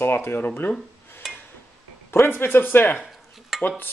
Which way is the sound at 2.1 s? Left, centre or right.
Left.